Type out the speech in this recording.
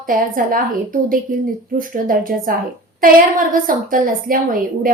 तयार झाला आहे, तो देखील निकृष्ट दर्जाचा आहे. तयार मार्ग समतल नसल्यामुळे उड्या.